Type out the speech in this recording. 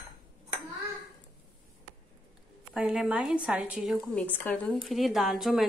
पहले मैं इन सारी चीज़ों को मिक्स कर दूंगी, फिर ये दाल जो मैंने